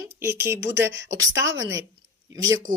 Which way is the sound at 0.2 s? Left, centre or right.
Centre.